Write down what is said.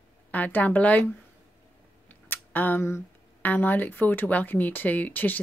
down below. And I look forward to welcome you to